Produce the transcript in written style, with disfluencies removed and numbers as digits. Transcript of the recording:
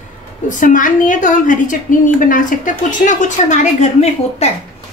सामान नहीं है तो हम हरी चटनी नहीं बना सकते, कुछ ना कुछ हमारे घर में होता है।